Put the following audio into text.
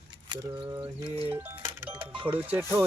तर हे खडूचे.